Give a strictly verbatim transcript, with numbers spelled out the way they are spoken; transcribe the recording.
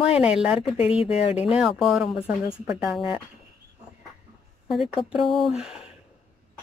என்னை எல்லாருக்கும் தெரியுது அப்படின்னு அப்பாவும் ரொம்ப சந்தோஷப்பட்டாங்க. அதுக்கப்புறம்.